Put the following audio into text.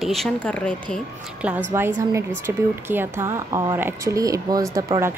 कर रहे थे। क्लास वाइज हमने डिस्ट्रीब्यूट किया था और actually it was the production.